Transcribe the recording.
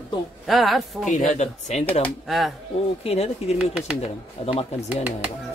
الضو. عارفو. كاين هذا ب 90 درهم. وكاين هذا كيدير 130 درهم، هذا ماركة مزيانه هذا.